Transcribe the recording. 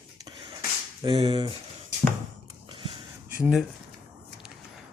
Şimdi.